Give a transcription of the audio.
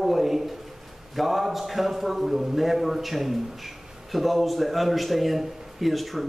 Weight, God's comfort will never change to those that understand His truth.